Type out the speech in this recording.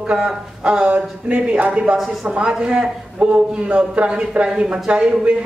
का जितने भी आदिवासी समाज हैं वो त्राही त्राही मचाए हुए हैं।